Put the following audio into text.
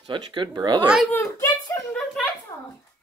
Such good brother. I will get him the metal.